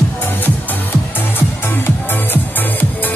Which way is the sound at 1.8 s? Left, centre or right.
Left.